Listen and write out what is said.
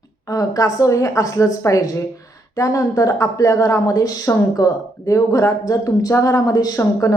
कासव हे असलंच पाहिजे. त्यानंतर आपल्या घरामध्ये शंख, देवघरात जर तुमच्या घरामध्ये शंख.